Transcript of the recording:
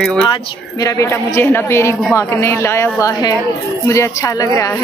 आज मेरा बेटा मुझे है ना बेरी घुमा के नहीं लाया हुआ है, मुझे अच्छा लग रहा है।